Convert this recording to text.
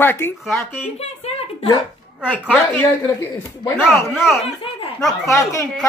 Quacking. Quacking. You can't say like a duck. Yeah. Right, quacking. Yeah, like, why not? No, no. You can't say that. No, quacking.